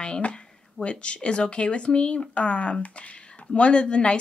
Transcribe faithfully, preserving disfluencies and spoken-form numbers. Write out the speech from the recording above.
Which is okay with me. Um, one of the nice